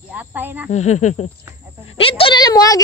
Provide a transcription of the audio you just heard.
Iatay na. Dito na lang mo.